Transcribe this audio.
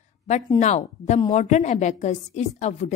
But now the modern abacus is a wooden.